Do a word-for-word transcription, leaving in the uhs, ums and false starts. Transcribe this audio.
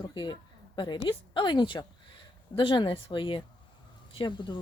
Трохи переріс, але нічого. Дожене своє. Ще буду.